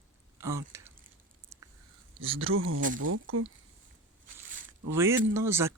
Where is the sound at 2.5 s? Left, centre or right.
Right.